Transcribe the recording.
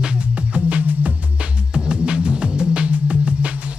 (no speech)